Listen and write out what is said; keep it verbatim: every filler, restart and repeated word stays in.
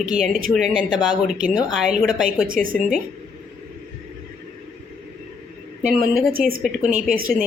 ఉడికియండి. చూడండి ఎంత బాగా ఉడికిందో, ఆయిల్ కూడా పైకి వచ్చేసింది. నేను ముందుగా చేసి పెట్టుకుని ఈ పేస్ట్.